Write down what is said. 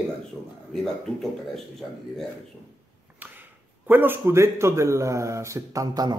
Insomma, aveva tutto per essere Gianni Rivera, insomma. Quello scudetto del 79.